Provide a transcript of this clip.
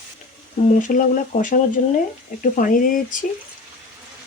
মশলাগুলো কষানোর জন্যে একটু পানি দিয়ে দিচ্ছি।